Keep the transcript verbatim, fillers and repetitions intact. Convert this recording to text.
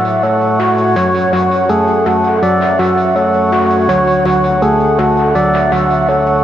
(no speech)